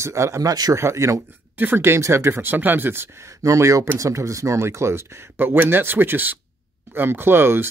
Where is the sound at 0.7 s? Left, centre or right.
Right.